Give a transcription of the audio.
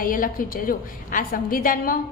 અહીંયા લખ્યું છે, જો આ સંવિધાનમાં.